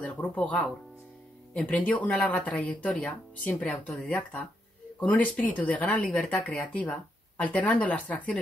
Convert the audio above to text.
Del grupo Gaur, emprendió una larga trayectoria, siempre autodidacta, con un espíritu de gran libertad creativa, alternando la abstracción.